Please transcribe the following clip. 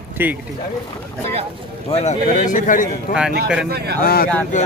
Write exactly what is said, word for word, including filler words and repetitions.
ठीक ठीक. बोला, करण निखाडी. हा, निकरण. हा, तुमचं.